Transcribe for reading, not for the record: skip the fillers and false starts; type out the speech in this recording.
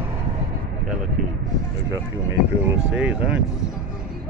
Aquela que eu já filmei para vocês antes.